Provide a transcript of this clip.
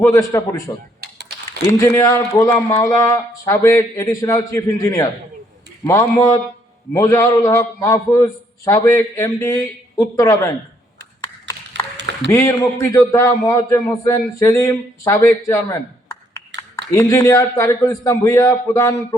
উপদেষ্টা পরিষদ। ইঞ্জিনিয়ার গোলাম মাওলা, সাবেক additional chief engineer. Mohammad Mozaharul Haque Mahfuz, সাবেক এমডি, উত্তরা ব্যাংক। বীর মুক্তিযোদ্ধা মোয়াজ্জেম হোসেন সেলিম, সাবেক চেয়ারম্যান। ইঞ্জিনিয়ার তারিকুল ইসলাম ভুইয়া, প্রধান।